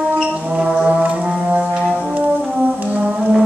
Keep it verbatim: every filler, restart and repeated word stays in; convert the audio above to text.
(no speech)